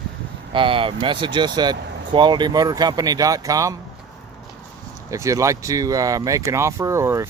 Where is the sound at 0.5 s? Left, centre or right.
Right.